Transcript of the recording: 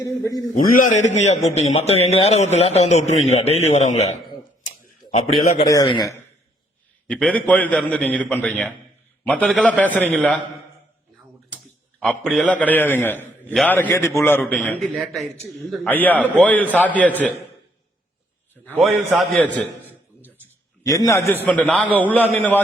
உள்ளார எதுக்குங்க ஐயா கூப்பிட்டீங்க? மத்தவங்க எங்க யாரோ ஒருத்தர் லேட்டா வந்து விட்டுருவீங்களா டெய்லி வரவங்கள? அப்படியெல்லாம் கிடையாதுங்க. இப்ப எதுக்கு கோயில் திறந்து நீங்க இது பண்றீங்க? மத்ததுக்கெல்லாம் பேசுறீங்களா? அப்படியெல்லாம் கிடையாதுங்க. யார கேட்டு இப்ப உள்ளார விட்டீங்க? வண்டி லேட் ஆயிருச்சு. ஐயா, கோயில் சாத்தியாச்சு, கோயில் சாத்தியாச்சு. என்ன அட்ஜஸ்ட் பண்ற? நாங்க உள்ளார நின்னு.